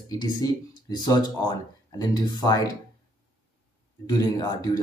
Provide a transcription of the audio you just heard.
Etc. Research on identified during.